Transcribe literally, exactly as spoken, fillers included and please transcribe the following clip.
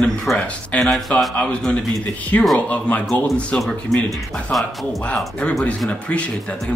Impressed. And I thought I was going to be the hero of my gold and silver community. I thought, oh wow, everybody's gonna appreciate that. They're gonna